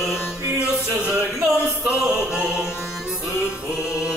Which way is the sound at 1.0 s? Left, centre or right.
Centre.